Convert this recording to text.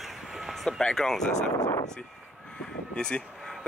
It's the background of ZSF as well, see? You see?